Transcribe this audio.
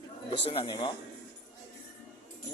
Gusto na nimo?